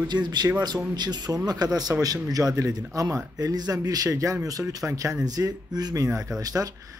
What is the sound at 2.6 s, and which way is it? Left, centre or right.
Speech, right.